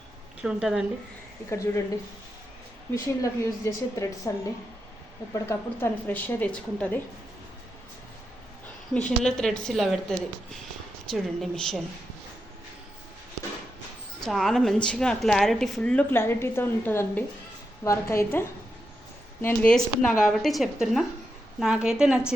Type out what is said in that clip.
ఇట్లా ఉంటుందండి. ఇక్కడ చూడండి, మిషన్లకు యూజ్ చేసే థ్రెడ్స్ అండి. ఎప్పటికప్పుడు తను ఫ్రెష్గా తెచ్చుకుంటుంది. మిషన్లో థ్రెడ్స్ ఇలా పెడుతుంది. చూడండి, మిషన్ చాలా మంచిగా క్లారిటీ, ఫుల్ క్లారిటీతో ఉంటుందండి వర్క్ అయితే. నేను వేసుకున్నా కాబట్టి చెప్తున్నా, నాకైతే నచ్చింది.